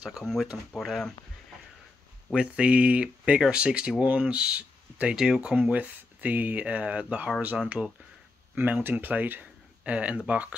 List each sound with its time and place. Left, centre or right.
0.2 s speech: centre
2.3 s speech: centre
7.8 s speech: centre
8.5 s speech: right